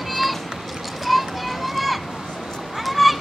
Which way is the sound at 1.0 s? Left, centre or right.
Centre.